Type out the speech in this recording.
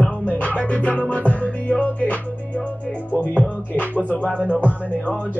Back to telling myself we'll be okay. We'll be okay. We're surviving the rhyming and OJ.